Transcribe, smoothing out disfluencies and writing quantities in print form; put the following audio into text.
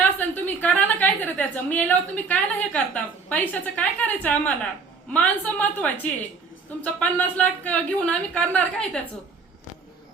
असेल तुम्ही करा ना काहीतरी त्याचं. मेल्यावर तुम्ही काय ना हे करता? पैशाचं काय करायचं आम्हाला? माणसं महत्वाची आहे. तुमचं 50 लाख घेऊन आम्ही करणार काय त्याचं?